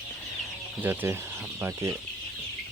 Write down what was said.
যাতে আপনাকে।